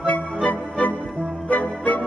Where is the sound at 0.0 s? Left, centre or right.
Left.